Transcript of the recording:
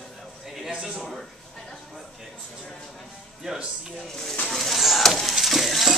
Hey, this doesn't work. Yo, C.